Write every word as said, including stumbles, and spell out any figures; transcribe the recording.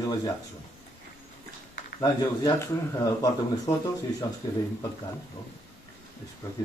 Jackson. L'Angela Jackson eh, porta unes fotos i això ens queda impactant, no? És pràcticament.